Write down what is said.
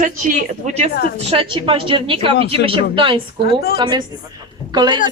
23 października widzimy się w Gdańsku. Tam jest kolejny.